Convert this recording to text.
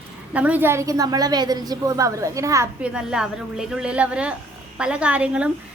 നമ്മൾ വിചാരിക്കും നമ്മളെ വേദനിച്ച് പോകുമ്പോൾ അവർ ഭയങ്കര ഹാപ്പി എന്നല്ല, അവരുടെ ഉള്ളിനുള്ളിൽ അവർ പല കാര്യങ്ങളും.